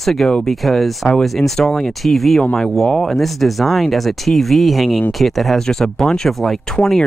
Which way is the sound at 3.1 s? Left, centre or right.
Centre.